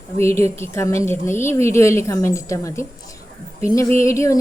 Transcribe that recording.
വീഡിയോയ്ക്ക് കമന്റ് ഇടുന്നത്. ഈ വീഡിയോയിൽ കമന്റ് ഇട്ടാൽ മതി. പിന്നെ വീഡിയോ.